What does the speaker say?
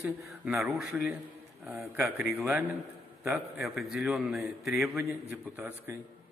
Нарушили как регламент, так и определенные требования депутатской.